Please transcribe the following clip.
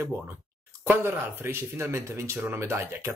Buono. Quando Ralph riesce finalmente a vincere una medaglia che ha